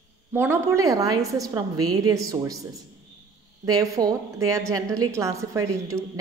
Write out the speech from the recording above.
Monopoly arises from various sources. Therefore, they are generally classified into